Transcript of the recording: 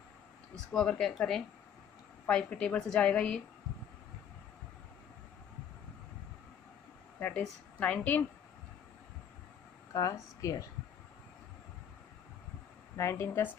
इसको अगर क्या करें 5 के टेबल से जाएगा ये, that is 19 का स्क्वायर, 19 का।